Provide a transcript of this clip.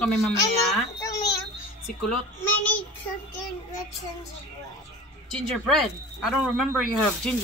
Kami mamaya. Si Kulot. Many cooking with gingerbread. Gingerbread. I don't remember you have ginger.